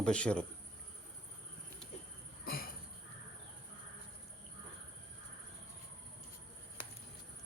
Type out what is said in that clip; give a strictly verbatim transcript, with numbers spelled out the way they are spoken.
Basheer.